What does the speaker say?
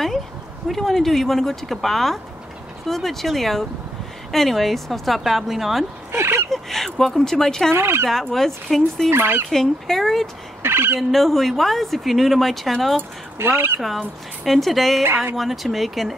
What do you want to do? You want to go take a bath? It's a little bit chilly out. Anyways, I'll stop babbling on. Welcome to my channel. That was Kingsly, my king parrot. If you didn't know who he was, if you're new to my channel, welcome. And today I wanted to make an